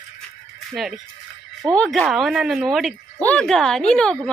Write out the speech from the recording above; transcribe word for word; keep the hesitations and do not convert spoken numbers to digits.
ನೋಡಿ, ಹೋಗ, ಅವನನ್ನು ನೋಡಿ ಹೋಗ, ನೀನು ಹೋಗು.